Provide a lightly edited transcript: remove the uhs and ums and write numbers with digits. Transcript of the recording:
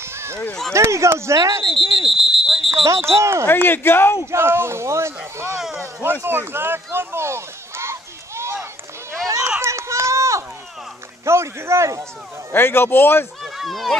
There you go, Zach. About time. There you go. One more, Zach. One more. Cody, get ready. There you go, boys.